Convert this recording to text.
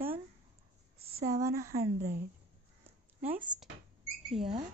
700. Next here.